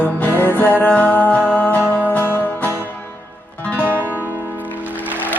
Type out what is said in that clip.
Mezero.